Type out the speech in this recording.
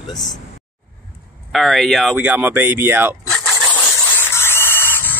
All right, y'all, we got my baby out.